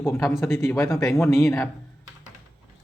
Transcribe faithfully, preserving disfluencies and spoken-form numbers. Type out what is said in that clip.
ผมทำสถิติไว้ตั้งแต่งวดนี้นะครับ